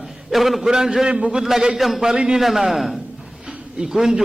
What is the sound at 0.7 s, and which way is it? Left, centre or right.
A man's voice, centre.